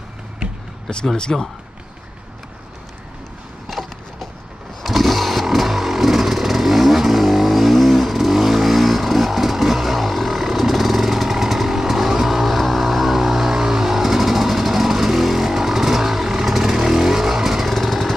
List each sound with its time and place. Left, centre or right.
1.3 s speech: centre
3.6 s wood: centre
4.8 s motorcycle: centre
17.7 s jackhammer: centre